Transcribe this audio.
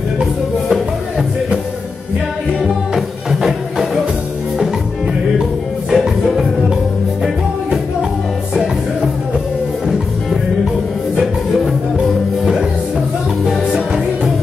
Me gusto como el Señor. Ya llegó, ya llegó, ya llegó Sergio Ganador. Llegó, llegó Sergio Ganador. Ya llegó Sergio Ganador.